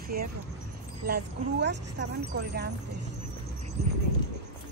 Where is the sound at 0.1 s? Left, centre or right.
Right.